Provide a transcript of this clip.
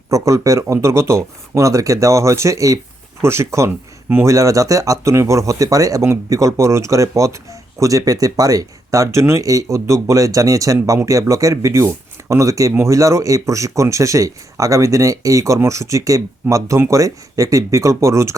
প্রকল্পের অন্তর্গত ওনাদেরকে দেওয়া হয়েছে এই প্রশিক্ষণ। মহিলারা যাতে আত্মনির্ভর হতে পারে এবং বিকল্প রোজগারের পথ খুঁজে পেতে পারে, তার জন্যই এই উদ্যোগ বলে জানিয়েছেন বামুটিয়া ব্লকের বিডিও। অন্যদিকে মহিলারও এই প্রশিক্ষণ শেষে আগামী দিনে এই কর্মসূচিকে মাধ্যম করে একটি বিকল্প রোজগার।